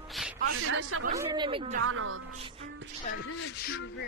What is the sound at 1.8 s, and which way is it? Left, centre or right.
Speech, right.